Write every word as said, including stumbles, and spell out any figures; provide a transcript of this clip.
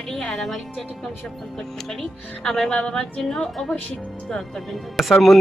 আর আমার ইচ্ছাটুকু আমি সফল করতে পারি। আমার মা বাবার জন্য অবশ্যই দোয়া করবেন। স্যার।